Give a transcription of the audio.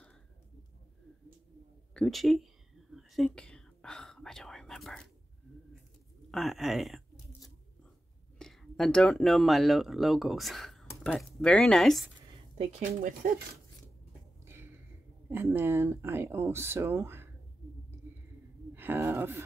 Gucci, I think. Oh, I don't remember. I don't know my logos, but very nice. They came with it. And then I also have